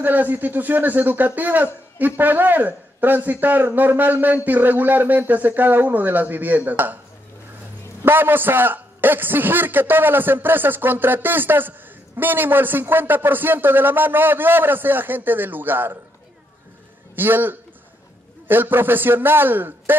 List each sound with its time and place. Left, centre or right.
0.0 s speech: right
8.0 s speech: right
17.1 s a man's voice: right